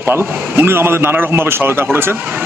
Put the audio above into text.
পাল, উনি আমাদের নানা রকমভাবে সহায়তা করেছেন।